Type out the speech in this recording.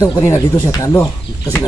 Ito kanina dito siya talo kasi.